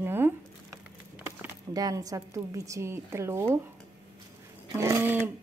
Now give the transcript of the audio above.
Dan satu biji telur. Ni.